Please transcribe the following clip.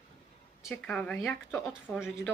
Ciekawe, jak to otworzyć.